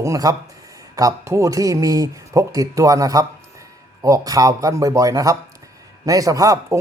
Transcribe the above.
งนะครับ กับผู้ที่มีพกติดตัวนะครับ ออกข่าวกันบ่อยๆนะครับ ในสภาพองค์